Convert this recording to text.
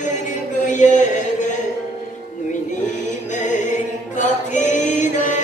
Mângâiere, nu-i nimeni ca tine.